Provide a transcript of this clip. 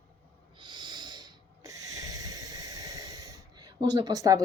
Можна поставити.